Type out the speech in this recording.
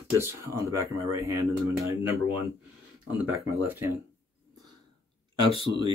This on the back of my right hand, and then my number one on the back of my left hand. Absolutely.